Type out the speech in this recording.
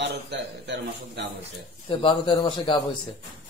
12-13 মাস গাব হয়েছে। 12-13 মাসে গাব হয়েছে।